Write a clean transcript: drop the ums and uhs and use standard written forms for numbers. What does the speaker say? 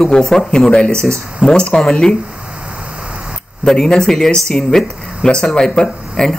To go for hemodialysis. Most commonly, the renal failure is seen with Russell viper and